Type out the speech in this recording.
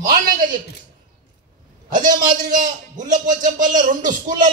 బ్రహ్మాండంగా చెప్పింది. అదే మాదిరిగా గుల్లపోచంపల్లిలో 2 స్కూళ్ళ.